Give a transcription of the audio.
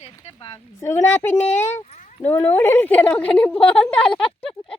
సుగుణా పిన్ని, నువ్వు నూడిల్స్ తినవు కానీ బోండాలు.